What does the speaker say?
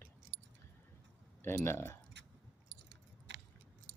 Dan.